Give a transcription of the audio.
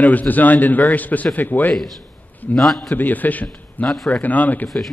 And it was designed in very specific ways, not to be efficient, not for economic efficiency.